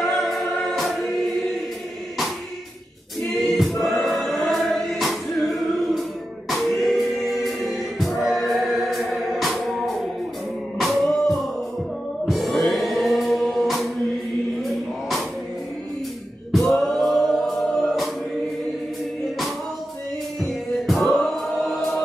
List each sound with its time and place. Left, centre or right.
0.0 s choir: centre
3.3 s choir: centre
6.5 s music: centre
16.7 s music: centre
20.3 s music: centre